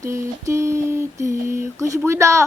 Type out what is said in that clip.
띠띠띠 끝이 보인다.